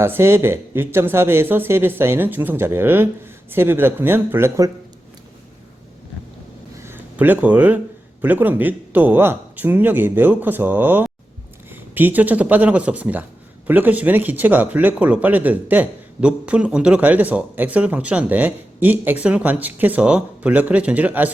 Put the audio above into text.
3배, 1.4배에서 3배 사이는 중성자별, 3배보다 크면 블랙홀. 블랙홀은 밀도와 중력이 매우 커서 빛조차도 빠져나갈 수 없습니다. 블랙홀 주변의 기체가 블랙홀로 빨려들 때 높은 온도로 가열돼서 X선을 방출하는데 이 X선을 관측해서 블랙홀의 존재를 알 수